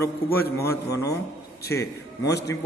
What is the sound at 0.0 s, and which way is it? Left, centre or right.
Speech, centre.